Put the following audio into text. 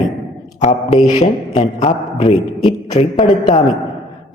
Updation and upgrade இற்றை படுத்தாமை.